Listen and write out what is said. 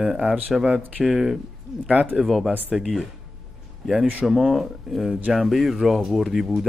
عرض شود که قطع وابستگیه، یعنی شما جنبه راهبردی بودن.